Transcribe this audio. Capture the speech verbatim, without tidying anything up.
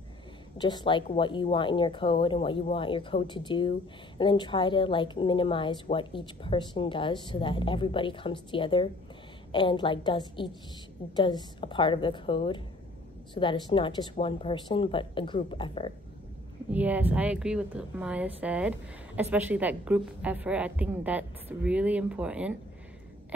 Just like what you want in your code and what you want your code to do, and then try to like minimize what each person does so that everybody comes together and like does each does a part of the code so that it's not just one person but a group effort. Yes, I agree with what Maya said, especially that group effort. I think that's really important.